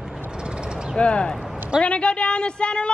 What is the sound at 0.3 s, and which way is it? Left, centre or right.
Vehicle, centre.